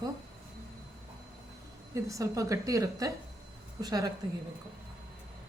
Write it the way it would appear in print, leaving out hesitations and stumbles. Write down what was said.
ಇದು ಸ್ವಲ್ಪ ಗಟ್ಟಿ ಇರುತ್ತೆ, ಹುಷಾರಾಗಿ ತೆಗಿಬೇಕು.